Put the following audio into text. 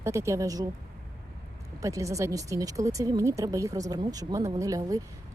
Так як я в'яжу петлі за задню стіночку лицеві, мені треба їх розвернути, щоб в мене вони лягли.